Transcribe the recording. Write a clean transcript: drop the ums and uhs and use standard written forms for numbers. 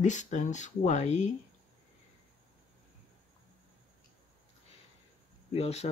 Distance y. We also